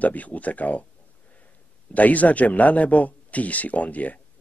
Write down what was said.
Da bih utekao. Da izađem na nebo, ti si ondje.